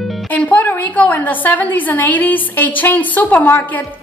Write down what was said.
In Puerto Rico in the 70s and 80s, a chain supermarket